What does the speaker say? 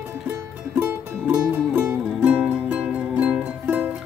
Ooh.